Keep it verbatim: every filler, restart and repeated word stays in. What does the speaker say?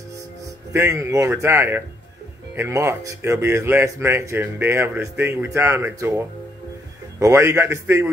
Sting gonna retire in March. It'll be his last match, and they have the Sting retirement tour. But why you got the Sting